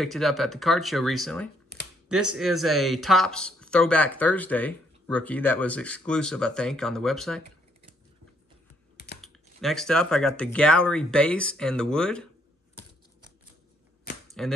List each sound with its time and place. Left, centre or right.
0.0 s speech: centre
1.7 s computer keyboard: left
2.3 s speech: centre
9.2 s speech: centre
14.4 s speech: centre